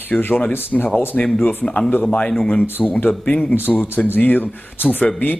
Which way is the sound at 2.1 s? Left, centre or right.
Left.